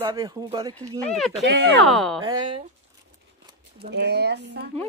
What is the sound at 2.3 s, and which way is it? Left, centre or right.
Speech, centre.